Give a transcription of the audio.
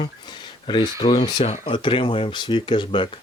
Реєструємося, отримуємо свій кешбек.